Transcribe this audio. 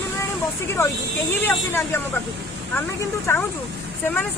ବସିକି ରହିଛୁ, କେହି ବି ଆସିନାହାନ୍ତି ଆମ ପାଖକୁ। ଆମେ କିନ୍ତୁ ଚାହୁଁଛୁ ସେମାନେ।